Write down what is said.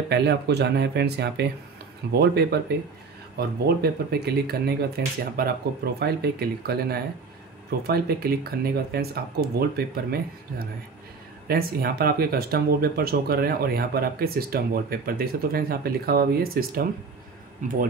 पहले आपको जाना है फ्रेंड्स यहाँ पे वॉलपेपर पे, और वॉलपेपर पे क्लिक करने के बाद फ्रेंड्स यहाँ पर आपको प्रोफाइल पे क्लिक कर लेना है। प्रोफाइल पे क्लिक करने के बाद फ्रेंड्स आपको वॉलपेपर में जाना है। फ्रेंड्स यहाँ पर आपके custom wallpaper show कर रहे हैं और यहाँ पर आपके सिस्टम वॉलपेपर देख सकते हो। फ्रेंड्स यहाँ पे लिखा हुआ भी है सिस्टम वॉल।